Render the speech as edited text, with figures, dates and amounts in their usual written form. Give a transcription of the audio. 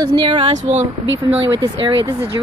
Lives near us will be familiar with this area. This is